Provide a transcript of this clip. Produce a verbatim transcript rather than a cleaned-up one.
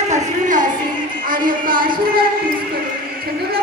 పసుపు రాసి ఆయన యొక్క ఆశీర్వాదం తీసుకొని చక్కగా.